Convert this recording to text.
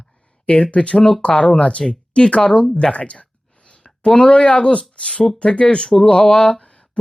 এর পেছনেও কারণ আছে। কি কারণ দেখা যাক। 15ই আগস্ট থেকে শুরু হওয়া।